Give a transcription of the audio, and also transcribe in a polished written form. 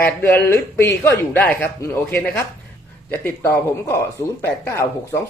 8 เดือนหรือปีก็อยู่ได้ครับโอเคนะครับ จะติดต่อผมก็ 089 6 2